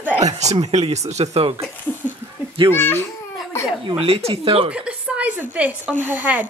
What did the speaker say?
Millie, you're such a thug. You litty thug. Look at the size of this on her head.